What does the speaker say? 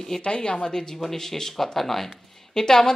এটাই আমাদের জীবনের শেষ কথা নয়, এটা আমাদের।